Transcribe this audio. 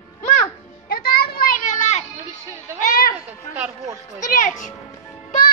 Мам, это мой. Ну, решили, давай этот Star Wars возьмем. Встреч.